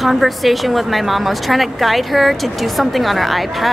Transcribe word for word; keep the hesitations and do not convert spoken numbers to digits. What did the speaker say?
Conversation with my mom. I was trying to guide her to do something on her iPad.